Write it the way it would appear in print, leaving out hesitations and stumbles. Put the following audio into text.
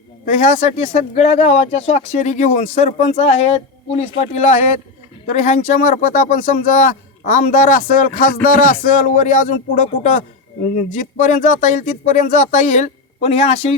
तर ह्यासाठी सगळ्या गावाच्या स्वाक्षरी घेऊन सरपंच आहेत, पोलीस पाटील आहेत, तर ह्यांच्यामार्फत आपण समजा आमदार असेल, खासदार असेल, वरी अजून पुढं कुठं जिथपर्यंत जाता येईल तिथपर्यंत जाता येईल. पण ह्या अशी.